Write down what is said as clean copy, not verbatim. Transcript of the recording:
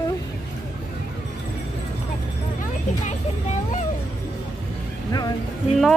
I want to buy some balloons. No. No.